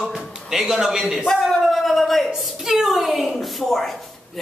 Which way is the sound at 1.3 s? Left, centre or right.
Centre.